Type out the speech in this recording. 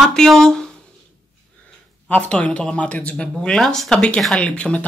Αυτό είναι το δωμάτιο της μπεμπούλας. Θα μπει και χαλί πιο μετά.